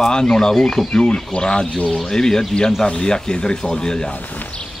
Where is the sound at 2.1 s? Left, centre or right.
Centre.